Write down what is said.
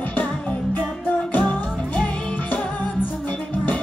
ตายอย่างกับโดนของให้เธอทำอะไรมา